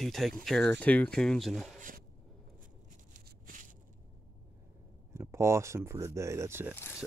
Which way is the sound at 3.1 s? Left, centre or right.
Right.